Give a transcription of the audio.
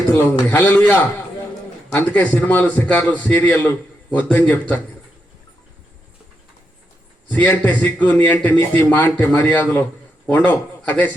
చేతిలో ఉంది. హల్లెలూయా. అందుకే సినిమాలు, షికార్లు, సీరియళ్ళు వద్దని చెప్తాను. సి అంటే సిగ్గు, నీ అంటే నీతి, మా అంటే మర్యాదలు ఉండవు. అదే.